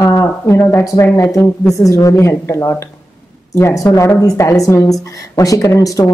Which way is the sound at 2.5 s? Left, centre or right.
Left.